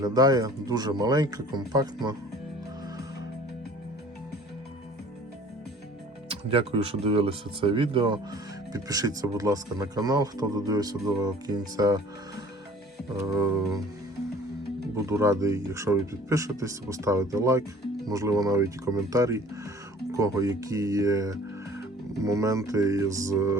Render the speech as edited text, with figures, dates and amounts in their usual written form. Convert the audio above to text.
Виглядає дуже маленька, компактна. Дякую, що дивилися це відео. Підпишіться, будь ласка, на канал, хто додивився до кінця. Буду радий, якщо ви підпишетесь, поставите лайк, можливо, навіть і коментарі, у кого які є моменти з.